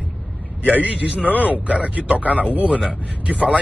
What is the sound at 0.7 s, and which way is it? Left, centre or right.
Speech, right.